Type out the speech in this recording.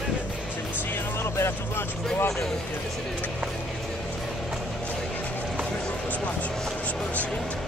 So we'll see you in a little bit after lunch. We'll go out there with you. Let's watch. See?